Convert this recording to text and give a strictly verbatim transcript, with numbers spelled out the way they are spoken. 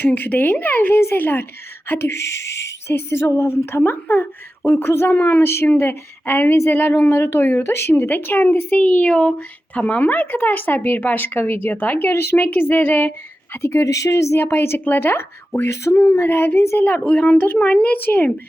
Çünkü değil mi Elvin Zelal? Hadi şşş, sessiz olalım, tamam mı? Uyku zamanı şimdi. Elvin Zelal onları doyurdu. Şimdi de kendisi yiyor. Tamam mı arkadaşlar? Bir başka videoda görüşmek üzere. Hadi görüşürüz yapaycıklara. Uyusun onlar Elvin Zelal. Uyandırma anneciğim.